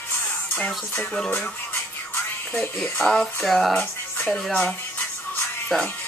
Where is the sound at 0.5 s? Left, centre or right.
Left.